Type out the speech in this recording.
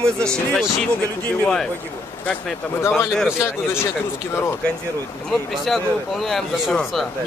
Мы зашли, очень много людей мирных погибло. Как на это Мы давали присягу защищать русский народ. Мы присягу выполняем до конца.